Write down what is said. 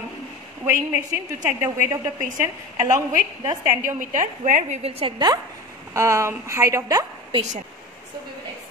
Weighing machine to check the weight of the patient, along with the stadiometer where we will check the height of the patient. So we will